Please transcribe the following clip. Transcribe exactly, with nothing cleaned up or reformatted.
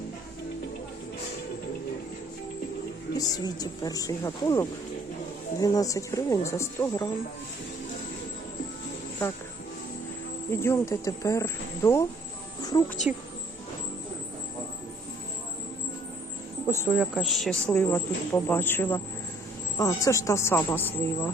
І світі перший гатунок дванадцять гривень за сто грам. Так, йдемте тепер до фруктів. Ось яка ще слива тут побачила. А, це ж та сама слива.